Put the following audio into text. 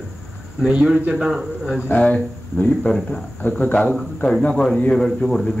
നെയ്യൊഴിച്ചിട്ടാണ്. നെയ്യ് പുരട്ട അതൊക്കെ കഴിഞ്ഞാൽ നെയ്യ് കഴിച്ച് കുറച്ച്.